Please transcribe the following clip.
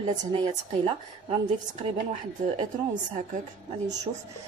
ولات هنايا ثقيلة، غنضيف تقريبا واحد اطرونس هكاك، غادي نشوف.